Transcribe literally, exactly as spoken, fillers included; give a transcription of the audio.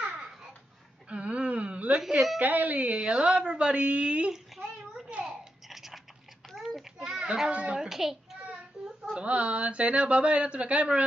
Mm, look at Kylie. Hello, everybody. Hey, look at. What's that? I'm working. Come on. Say na, bye-bye na to the camera.